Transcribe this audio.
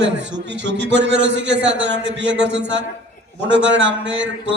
সুখী সুখী পরিবার হচ্ছে গিয়ে স্যার, ধরেন আপনি বিয়ে করছেন স্যার, মনে করেন আপনার।